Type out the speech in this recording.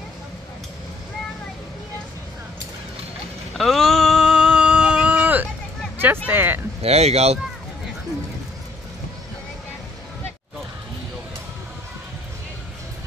Oh, just that. There you go.